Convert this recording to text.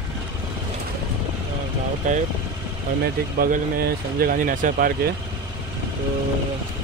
गाँव टाइप, और मैं ठीक बगल में संजय गांधी नेशनल पार्क है। तो।